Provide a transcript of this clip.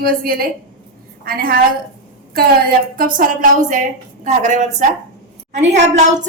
दिवस गेले. आणि हा कप्सवाला ब्लाऊज आहे घागऱ्यावरचा आणि ह्या ब्लाऊजचं.